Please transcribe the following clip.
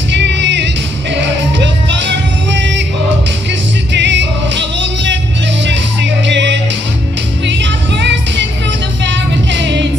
Skin. Well, far away, 'cause today I won't let the ship sink in. We are bursting through the barricades.